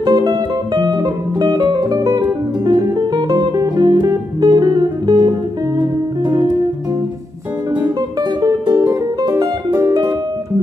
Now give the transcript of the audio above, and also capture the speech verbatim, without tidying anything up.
(no speech)